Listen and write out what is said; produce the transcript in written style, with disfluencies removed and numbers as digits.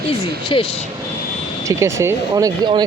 Easy, শেষ। ঠিক আছে, অনেক অনেক।